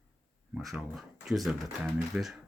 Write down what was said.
Maşallah, gözəl də təmirdir.